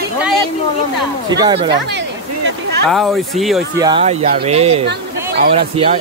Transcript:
Lo mismo, lo mismo. Sí cae, ¿verdad? Ah, hoy sí hay, ya ve. Ahora sí hay.